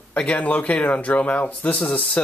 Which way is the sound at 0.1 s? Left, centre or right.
Left.